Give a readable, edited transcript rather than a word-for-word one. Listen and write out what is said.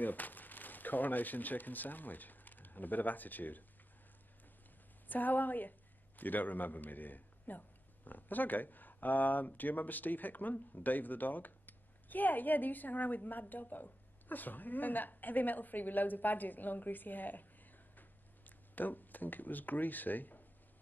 A coronation chicken sandwich and a bit of attitude. So how are you? You don't remember me, do you? No. No. That's okay. Do you remember Steve Hickman? Dave the dog? Yeah, they used to hang around with Mad Dobbo. That's right, yeah. And that heavy metal free with loads of badges and long greasy hair. Don't think it was greasy.